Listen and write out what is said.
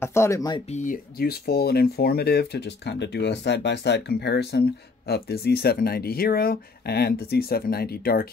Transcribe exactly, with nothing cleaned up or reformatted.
I thought it might be useful and informative to just kind of do a side-by-side comparison of the Z seven ninety Hero and the Z seven ninety Dark.